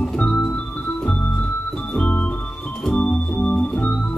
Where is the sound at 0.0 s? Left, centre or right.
Centre.